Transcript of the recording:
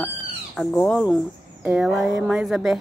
A Gollum, ela é mais aberta.